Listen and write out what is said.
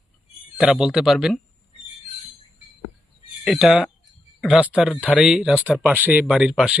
তারা বলতে পারবেন। এটা রাস্তার ধারেই, রাস্তার পাশে, বাড়ির পাশে।